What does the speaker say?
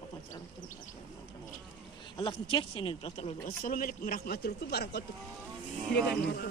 Аллахтын чексиз. Ассалому алейкум рахматуллахи баракату.